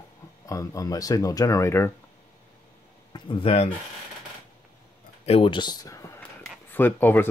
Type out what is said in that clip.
on my signal generator, then it will just flip over to